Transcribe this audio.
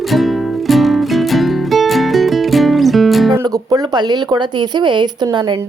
2 గుప్పుళ్ళు పల్లీలు కూడా తీసి వేయిస్తున్నానండి.